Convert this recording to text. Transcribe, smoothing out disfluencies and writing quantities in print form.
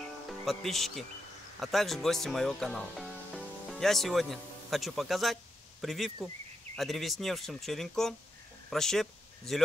Подписчики, а также гости моего канала. Я сегодня хочу показать прививку одревесневшим черенком прощеп зеленого.